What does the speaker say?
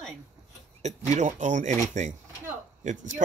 You don't own anything. No. It's